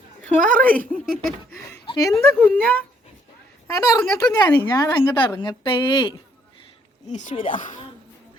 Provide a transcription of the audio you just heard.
മാറി. എന്താ കുഞ്ഞാ? അങ്ങോട്ട് ഇറങ്ങട്ടെ, ഞാൻ അങ്ങോട്ട് ഇറങ്ങട്ടെ. ഈശ്വര.